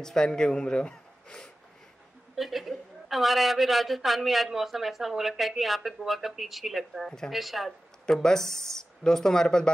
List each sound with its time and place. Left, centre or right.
0.0 s speech: centre
2.3 s a woman's voice: centre
8.2 s speech: centre